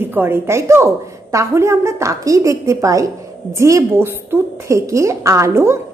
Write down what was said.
করে, তাই তো? তাহলে আমরা তাকেই দেখতে পাই যে বস্তুর থেকে আলো।